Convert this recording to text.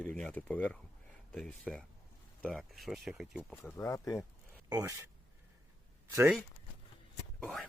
Рівняти поверху, та й все. Так, що ще хотів показати. Ось. Цей. Ой,